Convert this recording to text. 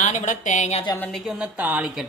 ഞാനിവിടെ തേങ്ങാ ചമ്മന്തിക്ക് ഒന്ന് താളിക്കട്ടെ.